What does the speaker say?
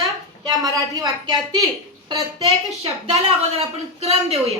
या मराठी वाक्यातील प्रत्येक शब्दाला अगोदर आपण क्रम देऊया.